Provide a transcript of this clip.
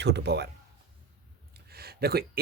2 to power. দেখো।